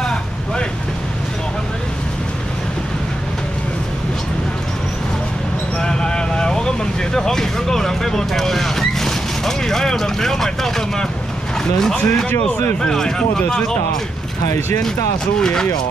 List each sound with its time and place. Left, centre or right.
5.8 s vehicle: centre
11.8 s speech: centre
15.3 s speech: centre